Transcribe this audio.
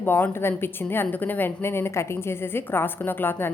బాగుంటుంది అనిపించింది. అందుకనే వెంటనే నేను కటింగ్ చేసేసి క్రాస్కున్న క్లాత్.